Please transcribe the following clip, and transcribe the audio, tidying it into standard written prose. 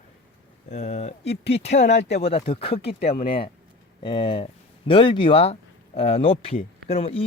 잎이 태어날 때보다 더 컸기 때문에 넓이와 높이, 그러면 이